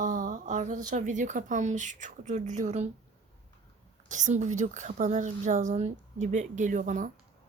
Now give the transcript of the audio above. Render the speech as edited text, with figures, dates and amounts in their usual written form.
Aa, arkadaşlar video kapanmış. Çok özür diliyorum. Kesin bu video kapanır birazdan gibi geliyor bana.